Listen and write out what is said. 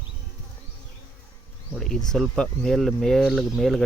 ನೋಡಿ, ಇದು ಸ್ವಲ್ಪ ಮೇಲ್ಗಡೆ.